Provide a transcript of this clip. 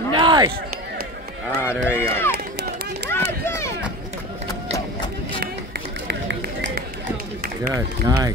Nice. Ah, there you go. Good, nice.